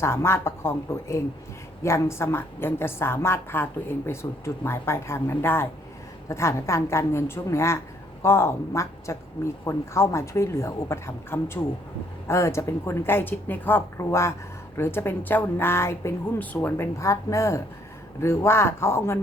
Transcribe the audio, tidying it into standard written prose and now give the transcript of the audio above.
สามารถประคองตัวเอง ยังจะสามารถพาตัวเองไปสู่จุดหมายปลายทางนั้นได้ สถานการณ์การเงินช่วงนี้ก็มักจะมีคนเข้ามาช่วยเหลืออุปถัมภ์ค้ำชู จะเป็นคนใกล้ชิดในครอบครัว หรือจะเป็นเจ้านายเป็นหุ้นส่วนเป็น partner หรือว่าเขาเอาเงิน